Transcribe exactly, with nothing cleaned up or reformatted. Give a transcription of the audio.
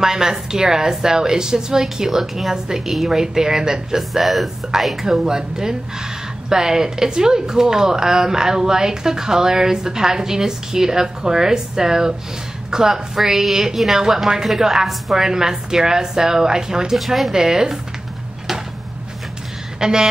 My mascara. So it's just really cute looking. It has the E right there, and then it just says Eyeko London. But it's really cool. Um, I like the colors. The packaging is cute, of course. So clump free. You know, what more could a girl ask for in a mascara? So I can't wait to try this. And then